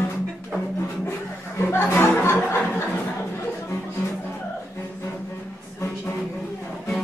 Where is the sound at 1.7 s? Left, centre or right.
Left.